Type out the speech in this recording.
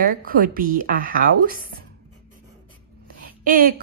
There could be a house. It